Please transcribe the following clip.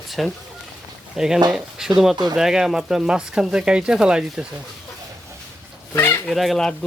এখানে শুধুমাত্র জায়গা আপনার মাঝখান থেকে কাইটে ফেলাই দিতেছে। তো এর আগে লাড্ডু।